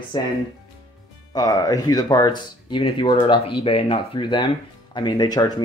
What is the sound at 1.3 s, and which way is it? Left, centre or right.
Speech, centre.